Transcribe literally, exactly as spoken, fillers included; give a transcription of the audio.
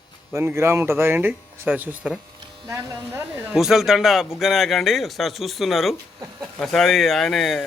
One gram ఉంటుందా ఏంటి? ఒకసారి చూస్తారా? దాంట్లో ఉందో లేదో. పూసల తండ బుగ్గనాయక్ అండి, ఒకసారి చూస్తున్నారు. ఒకసారి ఆయన.